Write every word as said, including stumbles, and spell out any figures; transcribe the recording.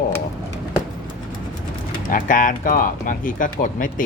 อาการก็บางทีก็กดไม่ติด